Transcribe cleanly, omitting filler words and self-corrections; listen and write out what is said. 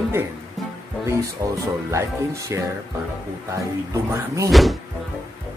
Din, please also like and share para po tayo dumami.